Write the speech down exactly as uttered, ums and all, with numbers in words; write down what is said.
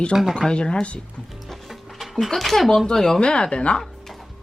이 정도 가위질을 할 수 있고. 그럼 끝에 먼저 여며야 되나?